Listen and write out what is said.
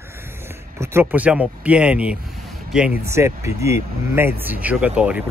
Purtroppo siamo pieni, pieni zeppi di mezzi giocatori.